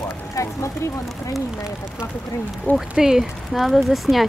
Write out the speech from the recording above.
Кать, смотри, вон Украина, этот флаг Украины. Ух ты, надо заснять.